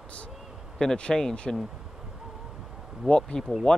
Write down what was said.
going to change, and what people want.